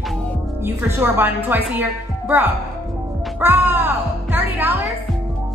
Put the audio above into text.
You for sure buying them twice a year? Bro, $30?